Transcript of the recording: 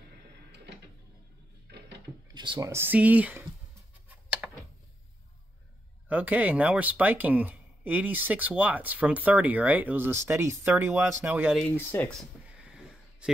Just want to see. Okay, now we're spiking 86 watts from 30, right? It was a steady 30 watts, now we got 86. See,